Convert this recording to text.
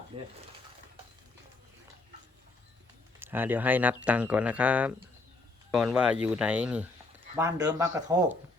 เดี๋ยวให้นับตังค์ก่อนนะครับ ก่อนว่าอยู่ไหนนี่ บ้านเดิมบ้านกระโทก